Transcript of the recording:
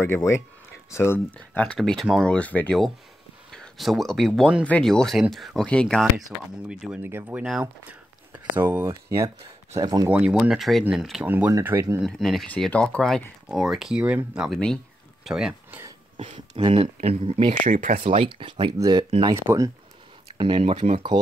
A giveaway. So that's going to be tomorrow's video. So it'll be one video saying, okay guys, so I'm going to be doing the giveaway now. So yeah, so everyone go on your Wonder Trade and then keep on Wonder Trading, and then if you see a Darkrai or a Kyurem, that'll be me. So yeah. And make sure you press like the nice button, and then whatchamacallit.